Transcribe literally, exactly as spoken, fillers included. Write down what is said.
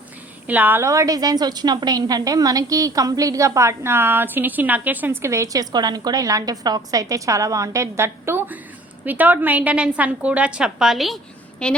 ఇలా all over designs వచ్చినప్పుడు ఏంటంటే మనకి కంప్లీట్గా పార్ట్ చిన్న చిన్న అకేషన్స్కి వేర్ చేసుకోవడానికి కూడా ఇలాంటి ఫ్రాక్స్ అయితే చాలా బాగుంటాయి. That two without maintenance అని కూడా చెప్పాలి.